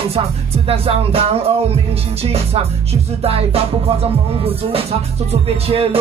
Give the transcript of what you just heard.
场，子弹上膛，哦，明星气场，蓄势待发，不夸张，猛虎出场，从左边切入。